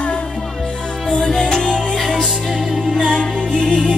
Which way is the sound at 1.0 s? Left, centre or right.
Centre.